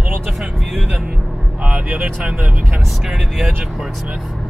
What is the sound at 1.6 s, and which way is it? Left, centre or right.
Vehicle, right.